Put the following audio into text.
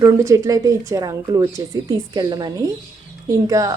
2 చెట్లు అయితే ఇచ్చారు అంకుల్ వచ్చేసి తీసుకెళ్ళమని. ఇంకా.